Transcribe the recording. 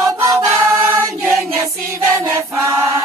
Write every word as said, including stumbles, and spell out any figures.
A babám, gyönge szíve ne fáj.